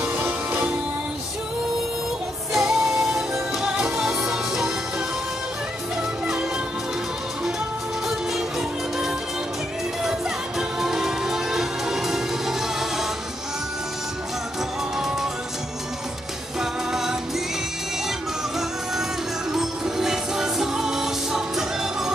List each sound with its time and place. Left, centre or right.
0.0 s music: centre
2.5 s music: centre
8.1 s music: centre
10.8 s music: centre
16.5 s music: centre
19.5 s music: centre